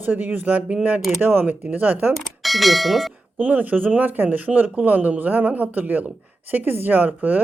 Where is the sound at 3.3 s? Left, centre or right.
Right.